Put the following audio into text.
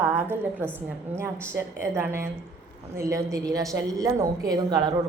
ആകെയുള്ള പ്രശ്നം. ഇനി അക്ഷരം ഏതാണ് എന്നുള്ളത് തിരിയില്ല. പക്ഷെ എല്ലാം നോക്കി എഴുതും, കളർ.